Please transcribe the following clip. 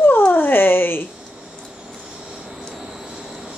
Boy.